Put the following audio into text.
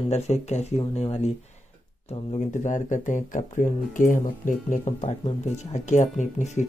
अंदर से कैसी होने वाली है। तो हम लोग इंतज़ार करते हैं कब ट्रेन रुके, हम अपने अपने कंपार्टमेंट पे जाके अपनी अपनी सीट।